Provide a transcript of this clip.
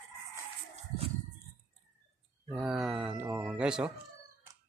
Yan, oh guys, oh.